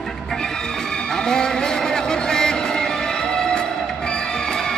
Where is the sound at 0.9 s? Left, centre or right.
Centre.